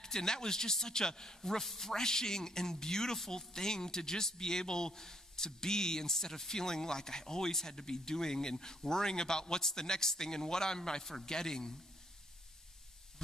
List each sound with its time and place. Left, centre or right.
0.0 s a man's voice: left